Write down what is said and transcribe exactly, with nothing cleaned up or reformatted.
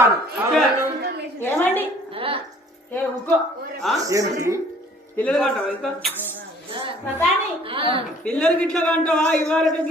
ఏమండి? ఏ ఉక్కో. ఆ? ఏమిటి? పిల్లలు కంటావా ఇంకా? ప్రధాని. పిల్లలకి ఇట్లా కంటావా ఇవాళ?